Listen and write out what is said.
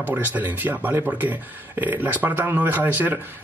Por excelencia, ¿vale? Porque la Spartan no deja de ser